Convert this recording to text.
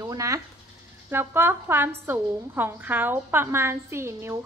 วนะ แล้วก็ความสูงของเขาประมาณ 4 นิ้ว